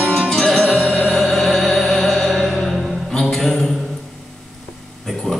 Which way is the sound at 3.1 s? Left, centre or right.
Centre.